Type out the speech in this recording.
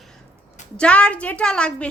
যার যেটা লাগবে।